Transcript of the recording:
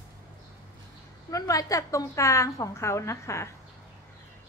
นุ่นวัดจากตรงกลางของเขานะคะ